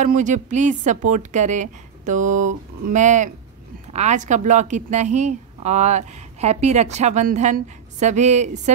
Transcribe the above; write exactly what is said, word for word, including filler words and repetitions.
और मुझे please support करें। तो मैं आज का ब्लॉग इतना ही, और हैप्पी रक्षाबंधन सभी।